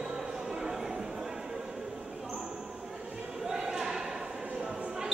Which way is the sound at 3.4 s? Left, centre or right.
Centre.